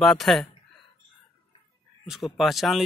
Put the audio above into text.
बात है, उसको पहचान।